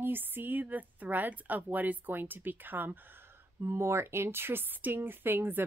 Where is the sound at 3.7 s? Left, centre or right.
Right.